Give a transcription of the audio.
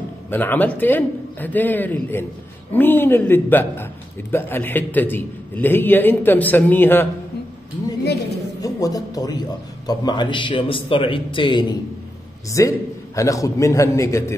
ما أنا عملت N، اداري ال N. مين اللي اتبقى؟ اتبقى الحتة دي اللي هي انت مسميها negative. هو ده الطريقة. طب معلش يا مستر عيد تاني، Z هناخد منها ال negative.